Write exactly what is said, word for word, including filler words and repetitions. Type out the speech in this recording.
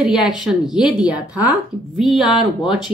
Reaction ये दिया था कि we are watching.